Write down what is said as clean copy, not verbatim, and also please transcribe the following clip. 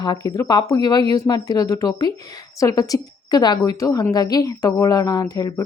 ಹಾಕಿದ್ರು. ಪಾಪುಗೆ ಇವಾಗ ಯೂಸ್ ಮಾಡ್ತಿರೋದು ಟೋಪಿ ಸ್ವಲ್ಪ ಚಿಕ್ಕದಾಗೋಯ್ತು, ಹಾಗಾಗಿ ತೊಗೊಳ್ಳೋಣ ಅಂತ ಹೇಳ್ಬಿಟ್ಟು.